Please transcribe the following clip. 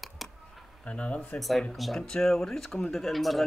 أنا غنصيفط لكم، كنت وريتكم ديك المرة.